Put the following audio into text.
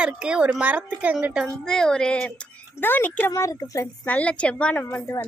இருக்கு. ஒரு மரத்துக்கு அங்கிட்ட வந்து ஒரு இதோ நிற்கிற மாதிரி இருக்கு ஃப்ரெண்ட்ஸ். நல்ல செவ்வானம் வந்து.